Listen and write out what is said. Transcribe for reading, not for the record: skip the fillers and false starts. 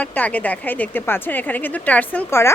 আগে দেখাই, দেখতে পাচ্ছেন এখানে কিন্তু টার্সেল করা।